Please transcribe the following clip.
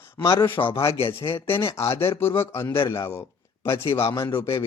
મારું સૌભાગ્ય છે, તેને આદરપૂર્વક અંદર લાવો. પછી વામન રૂપે.